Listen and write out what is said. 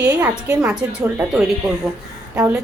এই আজকের মাছের ঝোলটা তৈরি করব। তাহলে।